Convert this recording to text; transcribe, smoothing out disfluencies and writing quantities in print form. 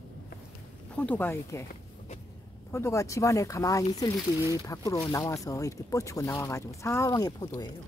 포도가 집안에 가만히 있을 일이 밖으로 나와서 이렇게 뻗치고 나와가지고 사방의 포도예요.